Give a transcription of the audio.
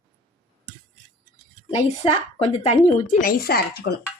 நைஸாக கொஞ்சம் தண்ணி ஊற்றி நைஸாக அரைச்சிக்கணும்.